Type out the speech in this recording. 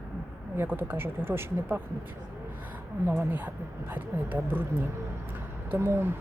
Як ото кажуть, гроші не пахнуть, ну вони брудні. Тому.